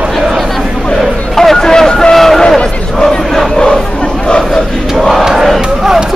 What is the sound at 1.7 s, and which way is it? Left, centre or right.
Vehicle, left.